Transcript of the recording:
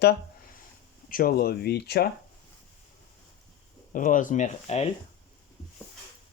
Чоловіча. Розмір L.